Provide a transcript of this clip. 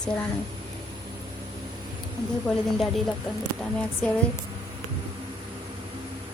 മാക്സികളാണ്. അതേപോലെ ഇതിന്റെ അടിയിലൊക്കെ ഉണ്ട് കേട്ടോ മാക്സികൾ.